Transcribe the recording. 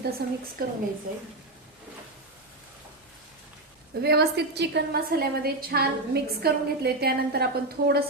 तसं मिक्स करून घ्यायचंय. व्यवस्थित चिकन मसाल्यामध्ये छान मिक्स करून घेतले. त्यानंतर आपण थोडंसं